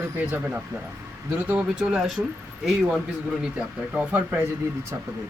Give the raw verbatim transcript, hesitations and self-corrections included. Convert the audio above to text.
পেয়ে যাবেন আপনারা। দ্রুতভাবে চলে আসুন এই ওয়ান পিসগুলো নিতে, আপনারা একটা অফার প্রাইজে দিয়ে দিচ্ছে আপনাদের।